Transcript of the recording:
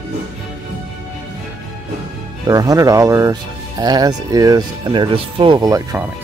They're $100 as is, and they're just full of electronics.